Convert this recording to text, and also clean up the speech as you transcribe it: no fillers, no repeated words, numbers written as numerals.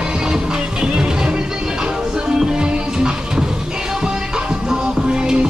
Everything you do is amazing. Ain't nobody got to go crazy.